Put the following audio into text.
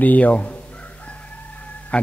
เดียว